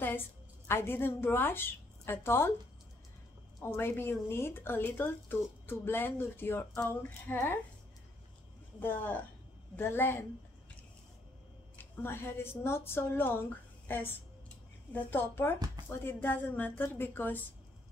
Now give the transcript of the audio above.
As I didn't brush at all, or maybe you need a little to blend with your own hair. The length, my hair is not so long as the topper, but it doesn't matter because